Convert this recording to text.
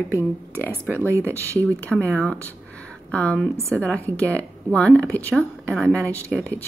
Hoping desperately that she would come out so that I could get, one, a picture, and I managed to get a picture.